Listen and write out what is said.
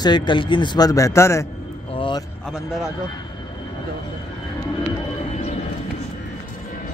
से कल की निस्बत बेहतर है। और अब अंदर आ जाओ, आ जाओ अंदर।